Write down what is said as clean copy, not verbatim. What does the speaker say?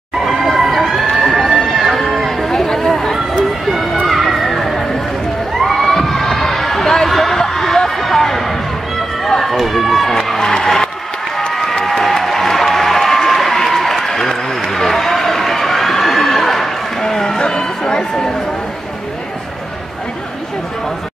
Guys, who lost the card? Oh, we just found out. What language it is?